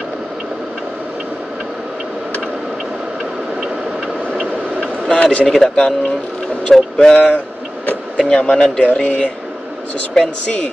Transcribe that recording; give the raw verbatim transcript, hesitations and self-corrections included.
Nah, di sini kita akan mencoba kenyamanan dari suspensi.